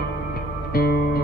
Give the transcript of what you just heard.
(no speech)